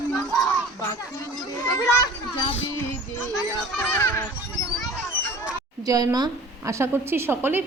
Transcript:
জয় মা। আশা করছি সকলেই।